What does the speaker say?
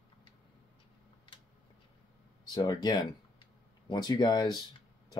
So again, once you guys